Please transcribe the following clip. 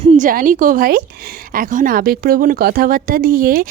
জানি কো ভাই, এখন আবেগপ্রবণ কথাবার্তা দিয়ে।